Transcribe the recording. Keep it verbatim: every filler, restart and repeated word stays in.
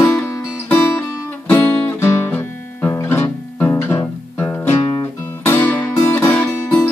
(no speech)